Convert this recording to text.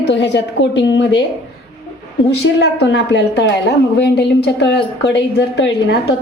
तो ह्याच्यात कोटिंगमध्ये उशीर लागतो ना आपल्याला तळायला, मग वेंडलिमच्या कढईत जर तळली ना तर.